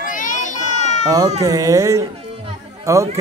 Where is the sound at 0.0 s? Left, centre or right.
Left.